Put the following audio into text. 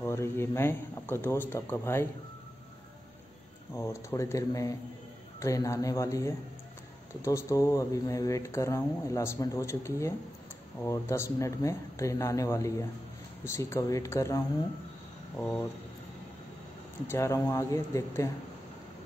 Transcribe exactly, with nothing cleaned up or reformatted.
और ये मैं, आपका दोस्त, आपका भाई। और थोड़ी देर में ट्रेन आने वाली है। तो दोस्तों अभी मैं वेट कर रहा हूँ, अनाउंसमेंट हो चुकी है और दस मिनट में ट्रेन आने वाली है, उसी का वेट कर रहा हूँ और जा रहा हूँ आगे, देखते हैं।